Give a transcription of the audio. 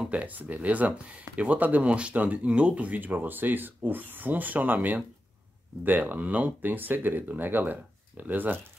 Acontece, beleza? Eu vou estar demonstrando em outro vídeo para vocês o funcionamento dela. Não tem segredo, né, galera? Beleza?